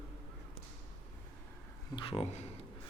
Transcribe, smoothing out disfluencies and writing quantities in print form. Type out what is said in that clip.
Ну що,